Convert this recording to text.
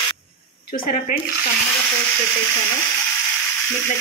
చూసారా ఫ్రెండ్స్, కమ్మగా పోసి పెట్టేశాను. మీకు.